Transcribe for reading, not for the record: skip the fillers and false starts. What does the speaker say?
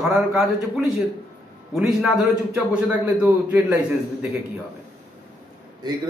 ধরার কাজ হচ্ছে পুলিশের। পুলিশ না ধরে চুপচাপ বসে থাকলে তো ট্রেড লাইসেন্স দেখে কি হবে?